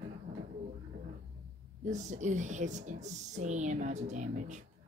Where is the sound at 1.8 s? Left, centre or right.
Right.